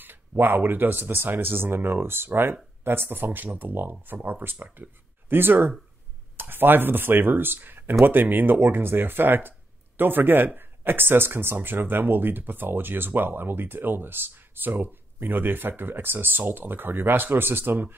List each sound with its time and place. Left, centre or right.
0.0 s speech: right